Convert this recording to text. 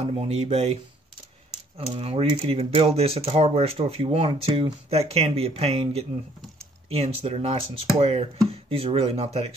Them on eBay. Or you could even build this at the hardware store if you wanted to. That can be a pain getting ends that are nice and square. These are really not that expensive.